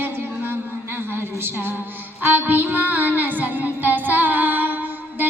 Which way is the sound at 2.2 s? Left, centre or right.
Right.